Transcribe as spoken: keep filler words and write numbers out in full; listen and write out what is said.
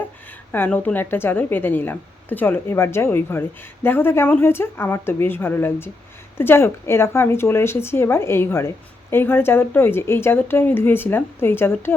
নতুন একটা চাদর পেতে নিলাম। তো চলো এবার যাই ওই ঘরে। দেখো তো কেমন হয়েছে, আমার তো বেশ ভালো লাগছে। তো যাই হোক, এ দেখো আমি চলে এসেছি এবার এই ঘরে। এই ঘরে চাদরটা ওই যে এই চাদরটা আমি ধুয়েছিলাম, তো এই চাদরটা।